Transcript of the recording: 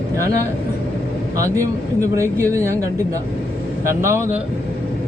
ഞാൻ ആദ്യം ഇന്ന് ബ്രേക്ക് ചെയ്ത് ഞാൻ കണ്ടില്ല. രണ്ടാമത്.